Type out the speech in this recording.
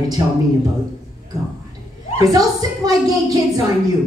Tell me about God. Because I'll sick my gay kids on you.